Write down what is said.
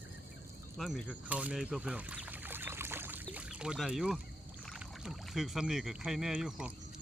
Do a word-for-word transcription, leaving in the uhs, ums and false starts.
หลังนี้ก็เข้าในตัวพี่น้อง ว่าได้อยู่ มันถึกสำนีก็ไข่แน่อยู่พอ